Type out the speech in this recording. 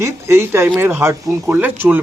এই টাইমের hard prone করলে চলবে।